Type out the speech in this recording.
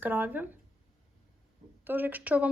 Яскраві. Тож, якщо вам